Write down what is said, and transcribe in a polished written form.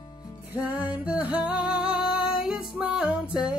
Climb the highest mountain.